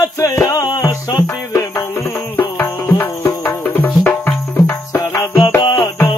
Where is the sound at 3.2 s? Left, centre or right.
Left.